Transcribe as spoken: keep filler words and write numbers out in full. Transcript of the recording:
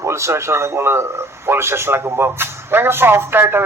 Police station നിങ്ങൾ police സ്റ്റേഷനിലാക്കുമ്പോൾ ഭയങ്കര soft ആയിട്ട്.